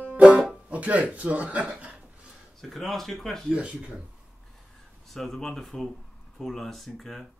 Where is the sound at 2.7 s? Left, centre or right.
Centre.